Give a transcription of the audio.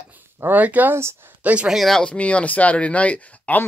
All right, guys. Thanks for hanging out with me on a Saturday night. I'm